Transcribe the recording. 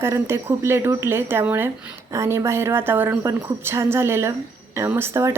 कारण ते खूप लेट उठले त्यामुळे. आणि बाहेर वातावरण पण खूप छान झालेलं, मस्त वाटत.